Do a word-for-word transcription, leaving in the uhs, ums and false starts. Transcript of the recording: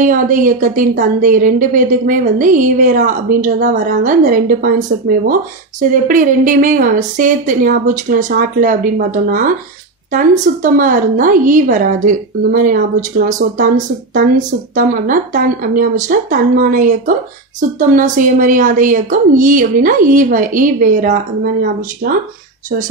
மரியாதை இயக்கத்தின் தந்தை ரெண்டு பேர்த்துக்குமே வந்து ஈவேரா அப்படின்றதான் வராங்க இந்த ரெண்டு பாயிண்ட்ஸுக்குமேவும். ஸோ இது எப்படி ரெண்டையுமே சேர்த்து ஞாபகம் வச்சுக்கலாம் ஷார்ட்டில் அப்படின்னு பார்த்தோம்னா, தன் சுத்தமாக இருந்தால் ஈ வராது, இந்த மாதிரி ஞாபகம் வச்சுக்கலாம். ஸோ தன் சு தன் சுத்தம் அப்படின்னா தன் அப்படின்னு ஞாபகம் வச்சுன்னா தன்மான இயக்கம், சுத்தம்னா சுயமரியாதை இயக்கம், ஈ அப்படின்னா ஈ வ ஈ வேரா, அந்த மாதிரி ஞாபகம் வச்சுக்கலாம். ஸோ.